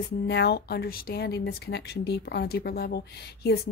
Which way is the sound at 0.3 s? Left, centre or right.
Left.